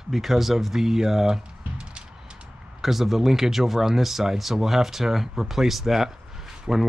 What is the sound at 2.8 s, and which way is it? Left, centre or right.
Speech, centre.